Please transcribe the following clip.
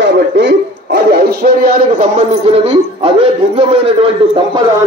కాబట్టి అది ఐశ్వర్యానికి సంబంధించినది, అదే దివ్యమైనటువంటి సంపద.